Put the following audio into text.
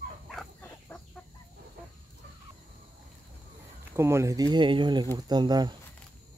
Como les dije, ellos les gusta andar.